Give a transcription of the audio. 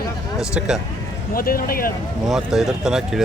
ಎಷ್ಟಕ್ಕೆ? 35 ನೋಡಿ. 35ರ ತನಕ ಕೇಳಿ.